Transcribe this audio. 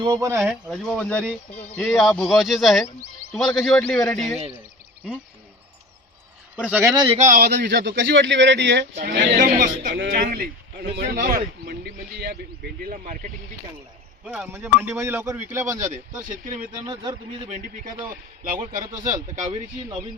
राजूभाऊ पण आहे, राजूभाऊ वंजारी हे या भुगावचेच आहे. तुम्हाला कशी वाटली व्हेरायटी? पण सगळ्यांना एका आवाजात विचारतो, कशी वाटली व्हेरायटी आहे? एकदम मस्त, चांगली. मंडीमध्ये या भेंडीला मार्केटिंग बी चांगलं आहे. बरं, म्हणजे मंडीमध्ये लवकर विकल्या पण जाते. तर शेतकरी मित्रांनो, जर तुम्ही जर भेंडी पिकाचं लागवड करत असाल तर कावेरीची नवीन.